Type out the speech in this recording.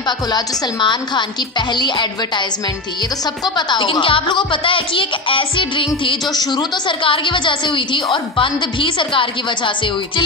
Cola जो सलमान खान की पहली एडवर्टाइजमेंट थी, ये तो सबको पता होगा। लेकिन क्या आप लोगों को पता है कि एक ऐसी ड्रिंक थी जो शुरू तो सरकार की वजह से हुई थी और बंद भी सरकार की वजह से हुई थी?